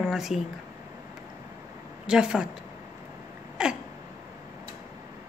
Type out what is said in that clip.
Una sincro. Già fatto.